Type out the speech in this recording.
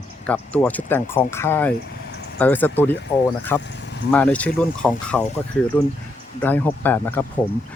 กับตัวชุดแต่งของค่ายเตอร์สตูดิโอนะครับ มาในชื่อรุ่นของเขาก็คือรุ่นได68 นะครับผม